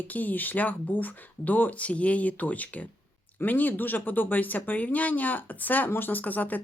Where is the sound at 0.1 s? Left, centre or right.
Left.